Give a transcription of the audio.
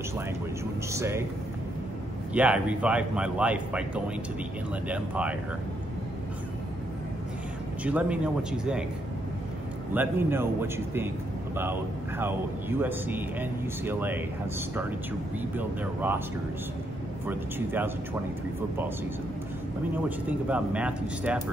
Language, wouldn't you say? Yeah, I revived my life by going to the Inland Empire. But you let me know what you think. Let me know what you think about how USC and UCLA has started to rebuild their rosters for the 2023 football season. Let me know what you think about Matthew Stafford.